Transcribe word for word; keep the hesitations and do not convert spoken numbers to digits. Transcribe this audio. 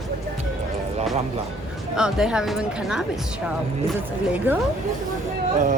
Uh, La Rambla. Oh, they have even cannabis shop. Is it legal? Uh,